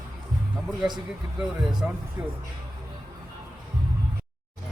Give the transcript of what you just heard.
நம்ம காசுக்கு கிட்ட ஒரு 750 வரும்.